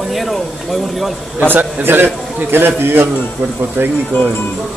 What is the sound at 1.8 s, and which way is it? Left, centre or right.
A man's voice, right.